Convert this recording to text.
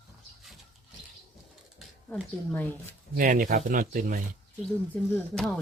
นอนตื่นใหม่ แน่นอยู่ครับเพิ่นนอนตื่นใหม่ จะลืมซึมเรื่องคือเฮา